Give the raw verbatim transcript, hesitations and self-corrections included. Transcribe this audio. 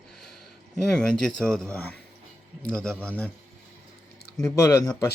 I będzie C O dwa dodawane. Gdy na.